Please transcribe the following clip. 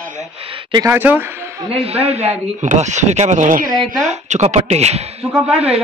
ठीक ठाक छो? नहीं बैठ जाएगी। बस फिर क्या बताऊँ, चुका पट्टे। चुका पट्टे।